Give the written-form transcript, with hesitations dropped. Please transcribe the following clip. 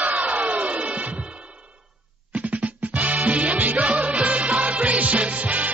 Mi amigo, good vibrations.